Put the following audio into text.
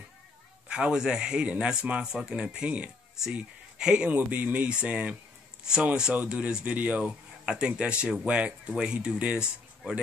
How is that hating? That's my fucking opinion. See, hating would be me saying, so-and-so do this video, I think that shit whack, the way he do this, or